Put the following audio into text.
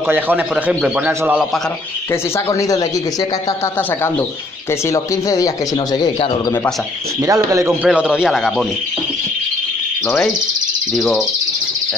Collejones, por ejemplo, y ponérselo a los pájaros, que si saco nidos de aquí, que si es que esta está sacando, que si los 15 días, que si no sé qué, claro, lo que me pasa. Mirad lo que le compré el otro día a la Caponi. ¿Lo veis? Digo,